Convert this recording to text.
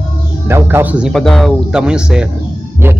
Dá o calçozinho para dar o tamanho certo. E aqui.